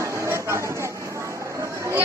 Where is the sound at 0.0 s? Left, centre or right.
Right.